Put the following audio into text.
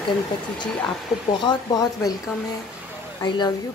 गणपति जी आपको बहुत बहुत welcome है। I love you.